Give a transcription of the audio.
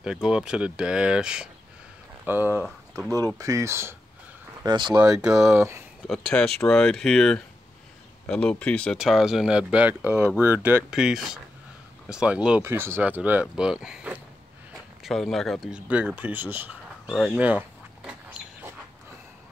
That go up to the dash. The little piece that's like attached right here. That little piece that ties in that back rear deck piece. It's like little pieces after that, but try to knock out these bigger pieces right now.